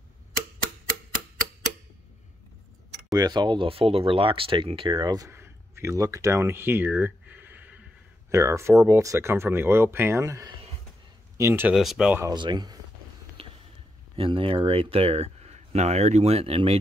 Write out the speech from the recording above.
With all the foldover locks taken care of, if you look down here, there are four bolts that come from the oil pan into this bell housing, and they are right there. Now I already went and made